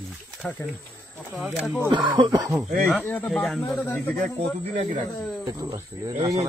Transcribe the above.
থাকেন। এই জায়গায় কতদিন আগে রাখছি?